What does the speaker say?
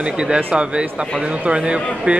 Que dessa vez está fazendo um torneio.